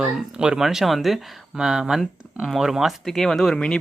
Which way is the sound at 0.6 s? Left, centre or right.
Centre.